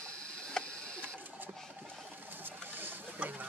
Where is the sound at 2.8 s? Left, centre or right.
Right.